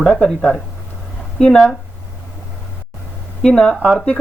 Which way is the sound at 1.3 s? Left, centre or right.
Centre.